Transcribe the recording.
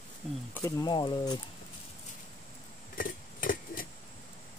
ขึ้นหม้อเลย